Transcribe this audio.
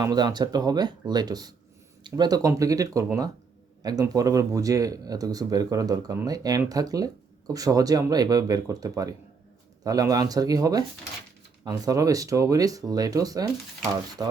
আমাদের আনসারটা হবে লেটুস। আমরা এত কমপ্লিকেটেড করবো না, একদম পরে পরে বুঝে এত কিছু বের করার দরকার নেই। অ্যান্ড থাকলে খুব সহজে আমরা এভাবে বের করতে পারি। তাহলে আমরা আনসার কি হবে? আনসার হবে strawberries, lettuce and herbs. তাহলে।